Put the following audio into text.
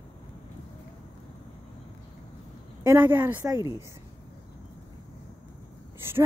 And I gotta say this.